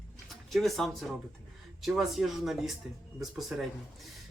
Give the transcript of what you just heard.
Чи ви сам це робите, чи у вас є журналісти безпосередньо.